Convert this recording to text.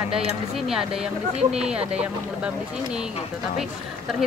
Ada yang di sini, ada yang di sini, ada yang lebam di sini gitu. Tapi terhitung.